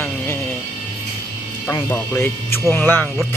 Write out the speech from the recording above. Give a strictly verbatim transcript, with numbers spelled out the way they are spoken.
ต้องบอกเลยช่วงล่างรถ